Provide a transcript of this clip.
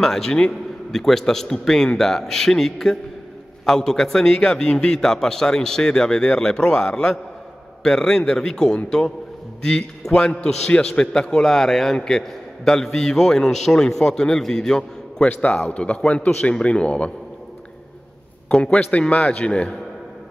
Immagini di questa stupenda Scenic. Autocazzaniga vi invita a passare in sede a vederla e provarla per rendervi conto di quanto sia spettacolare anche dal vivo e non solo in foto e nel video questa auto, da quanto sembri nuova. Con questa immagine